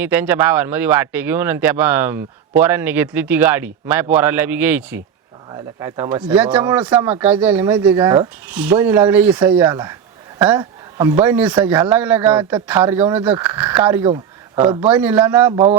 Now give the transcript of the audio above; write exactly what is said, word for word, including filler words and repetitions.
त्यांच्या भावांमध्ये वाटे घेऊन आणि त्या बा- पोरांनी घेतली ती गाडी, माय पोराला बी घ्यायची. आयला काय तमाशा आहे. याच्यामुळे सामा काय झालं माहिती आहे का? बहिणी लागले ईसाई याला, हा, आणि बहिणी ईसाई घ्यायला लागल्या का तर थार घेऊन तर कार घेऊन, पण बहिणीला ना भाऊ.